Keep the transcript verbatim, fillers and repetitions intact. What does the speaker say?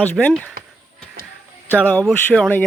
আসবেন তারা অবশ্যই অনেক।